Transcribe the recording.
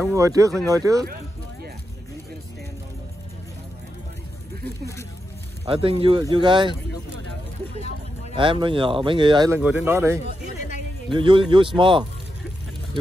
Ngồi trước thì ngồi trước. I think you guys, em nó nhỏ, mấy người ấy là ngồi trên đó đi. You small.